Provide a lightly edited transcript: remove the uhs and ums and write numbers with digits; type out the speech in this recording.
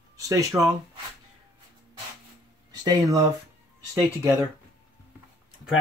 Stay strong. Stay in love. Stay together.